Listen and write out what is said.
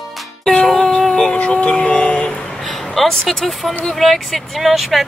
Bonjour tout le monde. On se retrouve pour un nouveau vlog, c'est dimanche matin.